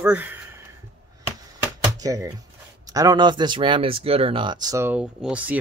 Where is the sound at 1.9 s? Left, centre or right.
Centre.